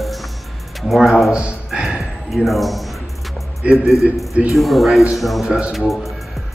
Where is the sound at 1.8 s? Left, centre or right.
Centre.